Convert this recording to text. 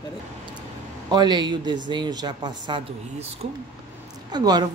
Olha aí o desenho já passado o risco. Agora eu